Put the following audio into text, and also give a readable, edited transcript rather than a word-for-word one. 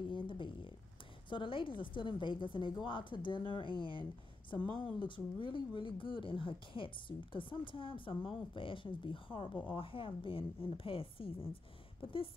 In the bed. So the ladies are still in Vegas and they go out to dinner, and Simone looks really, really good in her cat suit, because sometimes Simone fashions be horrible or have been in the past seasons. But this